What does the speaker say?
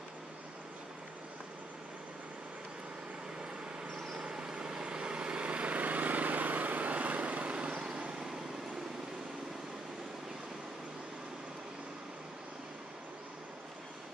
(no speech)